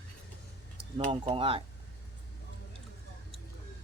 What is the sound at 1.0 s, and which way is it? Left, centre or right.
Speech, right.